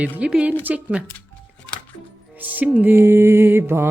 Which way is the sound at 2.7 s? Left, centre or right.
Right.